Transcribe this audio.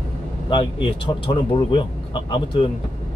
아, 예, 저는 모르고요. 아무튼.